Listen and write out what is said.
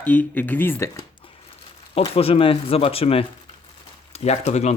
I gwizdek. Otworzymy, zobaczymy, jak to wygląda.